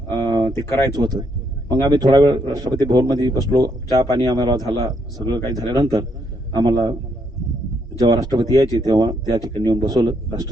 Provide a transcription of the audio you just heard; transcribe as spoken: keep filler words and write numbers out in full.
ते करायचं होतं. मग आम्ही थोडा वेळ राष्ट्रपती भवनमध्ये बसलो, चहा पाणी आम्हाला झाला, सगळं काही झाल्यानंतर आम्हाला जेव्हा राष्ट्रपती यायचे तेव्हा त्या ठिकाणी येऊन बसवलं. राष्ट्र.